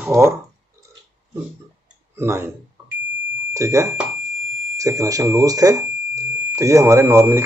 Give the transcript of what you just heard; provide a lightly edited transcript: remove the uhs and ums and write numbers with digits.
और 9, ठीक है, इसके कनेक्शन लूज थे तो ये हमारे नॉर्मली।